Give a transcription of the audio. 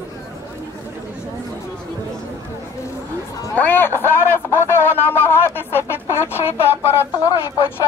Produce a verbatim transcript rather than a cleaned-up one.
Ми зараз будемо намагатися підключити апаратуру і почати.